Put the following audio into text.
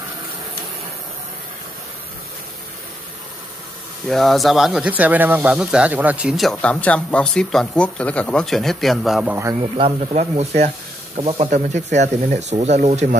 Thì giá bán của chiếc xe bên em đang bán mức giá chỉ có là 9.800.000, bao ship toàn quốc cho tất cả các bác chuyển hết tiền và bảo hành 1 năm cho các bác mua xe. Các bác quan tâm đến chiếc xe thì liên hệ số Zalo trên màn.